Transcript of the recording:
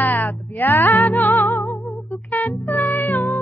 At the piano who can play.